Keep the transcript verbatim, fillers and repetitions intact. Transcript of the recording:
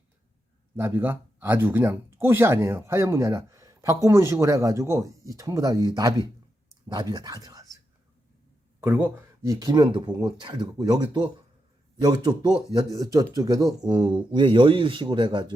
나비가 아주 그냥 꽃이 아니에요. 화염문이 아니라 바꾸문식으로 해가지고 이 전부 다 이 나비, 나비가 다 들어갔어요. 그리고 이 기면도 보고 잘 들어갔고 여기 또 여기 쪽도 저쪽에도 어, 위에 여유식으로 해가지고.